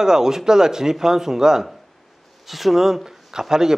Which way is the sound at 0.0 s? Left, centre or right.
Centre.